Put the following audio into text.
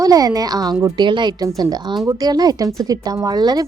അതുപോലെ തന്നെ ആൺകുട്ടികളുടെ ഐറ്റംസ് ഉണ്ട്. ആൺകുട്ടികളുടെ ഐറ്റംസ് കിട്ടാൻ വളരെ